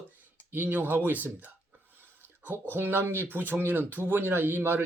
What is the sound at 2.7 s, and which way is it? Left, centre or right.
Speech, right.